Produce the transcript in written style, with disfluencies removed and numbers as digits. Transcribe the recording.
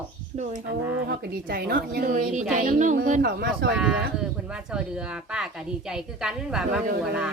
โดย โอ้เฮาก็ดีใจเนาะยัง โดยดีใจน้ำน้องเพิ่น เข้ามาซอยเหลือ เออเพิ่นว่าช่วยเดือป้าก็ดีใจคือกันว่ามาหัวหลาน